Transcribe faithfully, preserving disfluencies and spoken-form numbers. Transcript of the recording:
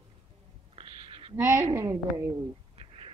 Nej, nej, nej.